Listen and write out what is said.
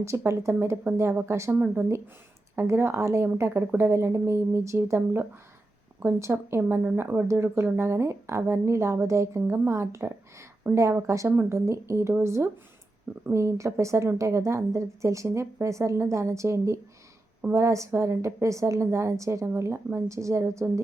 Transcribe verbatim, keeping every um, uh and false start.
మంచి ఫలితం అయితే పొందే అవకాశం ఉంటుంది. అగ్ర ఆలయం ఉంటే అక్కడ కూడా వెళ్ళండి. మీ మీ జీవితంలో కొంచెం ఏమన్నా ఉన్నా ఒడిదుడుకులు ఉన్నా కానీ అవన్నీ లాభదాయకంగా మాట్లా ఉండే అవకాశం ఉంటుంది. ఈరోజు మీ ఇంట్లో పెసర్లు ఉంటాయి కదా, అందరికీ తెలిసిందే, పెసర్లను దానం చేయండి. కుంభరాశి వారంటే పెసర్లను దానం చేయడం వల్ల మంచి జరుగుతుంది.